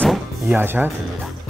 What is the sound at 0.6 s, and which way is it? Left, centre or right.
Speech, right.